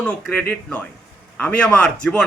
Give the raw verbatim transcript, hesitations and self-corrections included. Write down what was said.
কোনো ক্রেডিট নয়। আমি আমার জীবন।